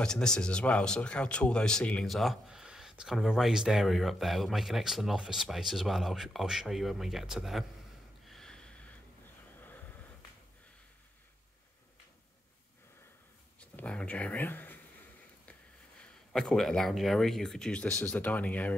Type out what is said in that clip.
Exciting this is as well. So look how tall those ceilings are. It's kind of a raised area up there. It'll make an excellent office space as well. I'll show you when we get to there. It's the lounge area. I call it a lounge area. You could use this as the dining area.